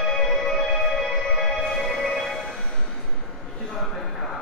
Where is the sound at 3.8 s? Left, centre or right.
Centre.